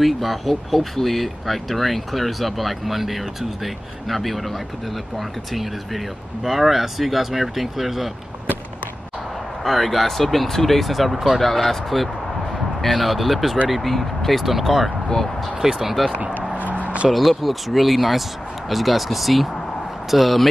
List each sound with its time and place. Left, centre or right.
0.0 s speech: centre
9.6 s speech: centre
11.4 s speech: centre
14.4 s speech: centre
15.6 s speech: centre
16.5 s a sound: right
17.1 s speech: centre